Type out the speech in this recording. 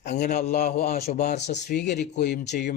അങ്ങനെ അള്ളാഹു ആ ശുപാർശ സ്വീകരിക്കുകയും ചെയ്യും.